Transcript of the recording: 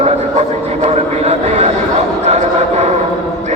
রাজপথে জীবন বিলাতে আজি অহংকার।